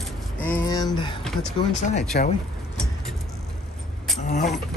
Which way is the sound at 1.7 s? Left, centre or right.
Centre.